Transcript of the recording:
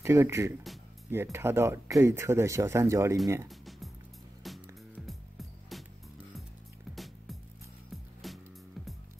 这个纸也插到这一侧的小三角里面。